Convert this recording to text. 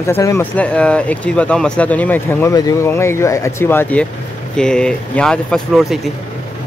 असल में मसला एक चीज़ बताऊँ, मसला तो नहीं मैं कहूँगा, मैं जो कहूँगा एक जो अच्छी बात ये कि यहाँ से फर्स्ट फ्लोर से ही थी।